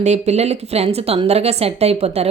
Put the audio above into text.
పిల్లలకి ఫ్రెండ్స్ తొందరగా సెట్ అయిపోతారు.